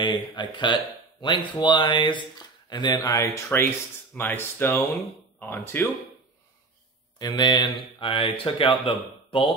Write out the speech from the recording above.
I cut lengthwise, and then I traced my stone onto, and then I took out the bulk.